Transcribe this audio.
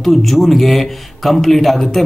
ಜೂನ್ಗೆ complete ಆಗುತ್ತೆ.